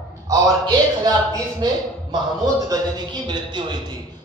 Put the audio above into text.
और 1030 में महमूद गजनी की मृत्यु हुई थी।